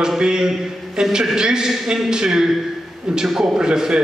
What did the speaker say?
Was being introduced into corporate affairs.